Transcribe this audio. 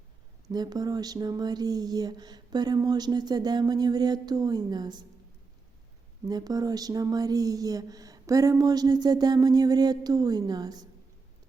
Непорочна Маріє, переможниця демонів, рятуй нас. Непорочна Маріє, переможниця демонів, рятуй нас.